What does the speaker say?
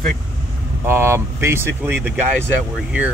Basically, the guys that were here.